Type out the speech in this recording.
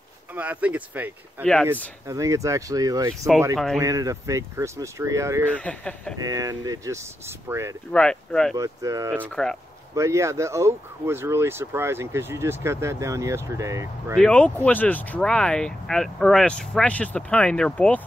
I think it's fake. I think it's actually like somebody planted a fake Christmas tree out here and it just spread. Right, right. But it's crap. But yeah, the oak was really surprising because you just cut that down yesterday, right? The oak was as dry or as fresh as the pine. They're both